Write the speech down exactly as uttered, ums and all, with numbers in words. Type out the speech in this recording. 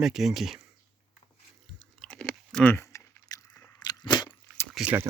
М'якенький. М. Кислятина.